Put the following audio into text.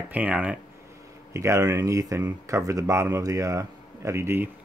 Paint on it. He got underneath and covered the bottom of the LED.